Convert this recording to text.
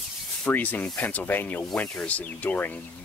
Freezing Pennsylvania winters enduring